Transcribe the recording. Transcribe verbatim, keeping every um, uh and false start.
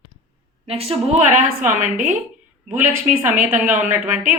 Next భూ వరాహస్వామి అండి. భూలక్ష్మి సమేతంగా ఉన్నటువంటి.